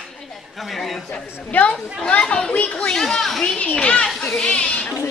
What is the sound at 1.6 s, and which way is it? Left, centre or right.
Speech, left.